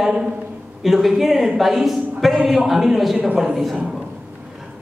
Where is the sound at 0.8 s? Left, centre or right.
Centre.